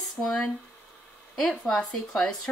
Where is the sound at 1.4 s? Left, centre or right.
Centre.